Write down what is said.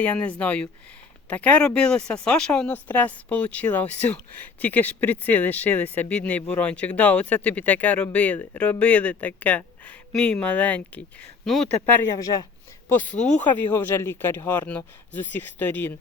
Я не знаю. Таке робилося, Саша воно стрес получила, ось тільки шприци лишилися, бідний бурончик. Да, оце тобі таке робили, робили таке, мій маленький. Ну, тепер я вже послухав його вже лікар гарно з усіх сторін.